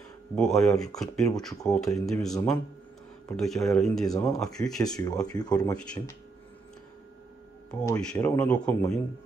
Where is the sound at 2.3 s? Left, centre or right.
Centre.